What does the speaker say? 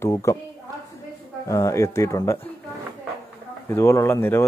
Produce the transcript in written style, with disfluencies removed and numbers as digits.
തൂക്കം എത്തിയിട്ടുണ്ട്. ഇതുപോലുള്ള നിരവധി.